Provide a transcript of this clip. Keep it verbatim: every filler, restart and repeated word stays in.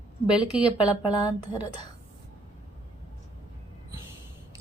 ಬೆಳಕಿಗೆ ಪಳಪಳ ಅಂತ ಇರೋದು.